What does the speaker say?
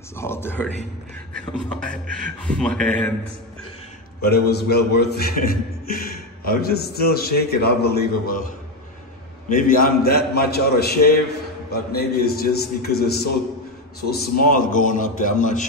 It's all dirty. My hands. But it was well worth it. I'm just still shaking, unbelievable. Maybe I'm that much out of shape, but maybe it's just because it's so small going up there. I'm not sure.